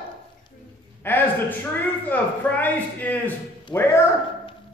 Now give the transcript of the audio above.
As the truth of Christ is where?